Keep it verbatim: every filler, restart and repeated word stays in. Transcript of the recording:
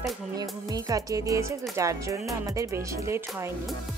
ঘুমিয়ে ঘুমিয়ে কাটিয়ে দিয়েছে, তো যার জন্য আমাদের বেশি লেট হয়নি।